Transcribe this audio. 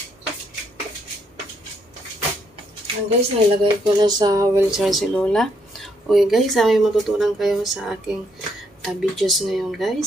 Ayan guys, nilagay ko na sa wheelchair si Lola. Okay guys, may matutunan kayo sa aking videos ngayon guys.